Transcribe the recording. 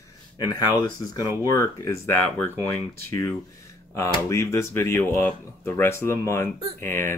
And how this is going to work is that we're going to leave this video up the rest of the month, and